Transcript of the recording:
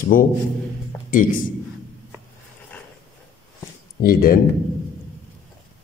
نحسبو x. إذن.